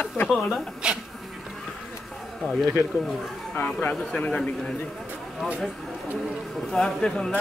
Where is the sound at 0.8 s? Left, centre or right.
Centre.